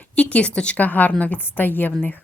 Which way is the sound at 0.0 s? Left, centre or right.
Centre.